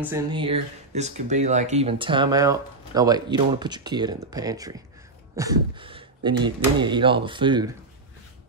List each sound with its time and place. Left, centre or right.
0.0 s speech: centre